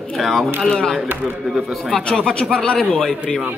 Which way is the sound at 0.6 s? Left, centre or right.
Centre.